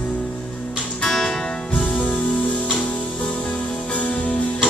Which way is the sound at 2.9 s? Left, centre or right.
Left.